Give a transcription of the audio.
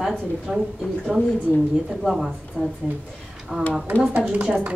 Ассоциацию «Электронные деньги», это глава ассоциации. У нас также участвует